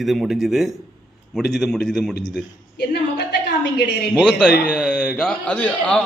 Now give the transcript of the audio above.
இது முடிஞ்சுது முடிஞ்சுது முடிஞ்சுது முடிஞ்சுது. என்ன முகத்தை காமிங்கடே ரெண்டு முகத்தை அது.